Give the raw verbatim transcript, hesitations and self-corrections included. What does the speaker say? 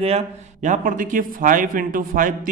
गया। यहाँ पर देखिए five into five.